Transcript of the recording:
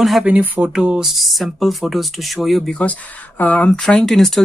Don't have any photos, sample photos to show you because I'm trying to install.